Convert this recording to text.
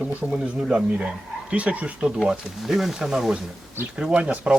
Тому що ми не з нуля міряємо. 1120. Дивимося на розмір. Відкривання справа.